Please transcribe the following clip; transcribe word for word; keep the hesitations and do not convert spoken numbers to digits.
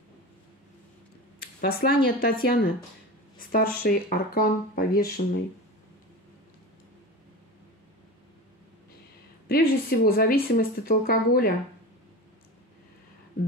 Послание от Татьяны, старший аркан, повешенный. Прежде всего, зависимость от алкоголя.